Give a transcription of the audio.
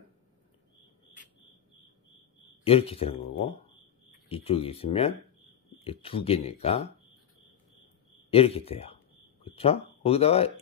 이렇게 되는 거고, 이쪽에 있으면 두 개니까 이렇게 돼요. 그쵸? 거기다가.